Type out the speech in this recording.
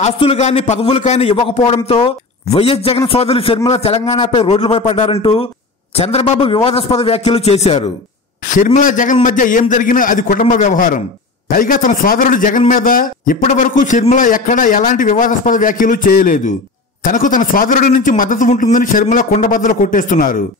ఆస్తులు గాని పదవులు కానీ ఇవ్వకపోవడంతో వైఎస్ జగన్ సోదరి షర్మిల తెలంగాణపై రోడ్లపై పడ్డారంటూ చంద్రబాబు వివాదాస్పద వ్యాఖ్యలు చేశారు. షర్మిల జగన్ మధ్య ఏం జరిగినా అది కుటుంబ వ్యవహారం. పైగా తన సోదరుడు జగన్ మీద ఇప్పటి వరకు షర్మిల ఎక్కడా ఎలాంటి వివాదాస్పద వ్యాఖ్యలు చేయలేదు. తనకు తన సోదరుడి నుంచి మద్దతు ఉంటుందని షర్మిల కుండబద్దలు కొట్టేస్తున్నారు.